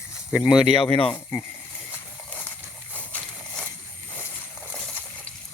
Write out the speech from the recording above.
ขึ้นมือเดียวพี่น้อง